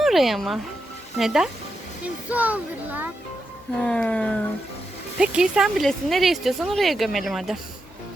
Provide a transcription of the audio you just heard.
Oraya mı? Neden? Hem su alırlar. Ha. Peki sen bilirsin, nereye istiyorsan oraya gömelim hadi.